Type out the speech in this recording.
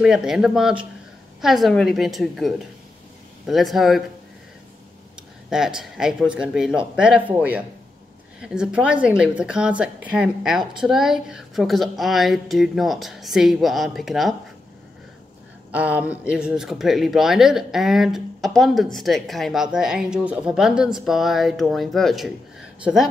At the end of March hasn't really been too good. But let's hope that April is going to be a lot better for you. And surprisingly, with the cards that came out today, because I did not see what I'm picking up, it was completely blinded, and Abundance deck came out, the Angels of Abundance by Doreen Virtue. So that